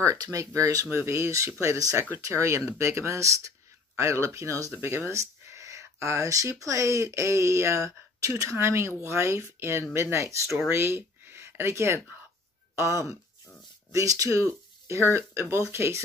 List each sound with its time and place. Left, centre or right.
0.0 s speech: right
0.9 s speech: right
4.7 s speech: right